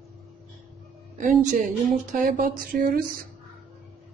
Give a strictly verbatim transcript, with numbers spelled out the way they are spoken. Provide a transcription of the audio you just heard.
Önce yumurtaya batırıyoruz.